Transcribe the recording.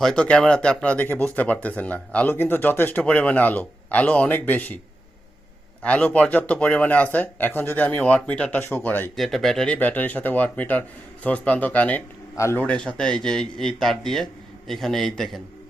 হয়তো ক্যামেরাতে আপনারা দেখে বুঝতে পারতেছেন না, আলো কিন্তু যথেষ্ট পরিমাণে আলো, আলো অনেক বেশি, আলো পর্যাপ্ত পরিমাণে আছে। এখন যদি আমি ওয়াট মিটারটা শো করাই, যে একটা ব্যাটারির সাথে watt metre source প্রান্ত কানেক্ট, আর লোডের সাথে এই যে এই তার দিয়ে এখানে এই দেখেন।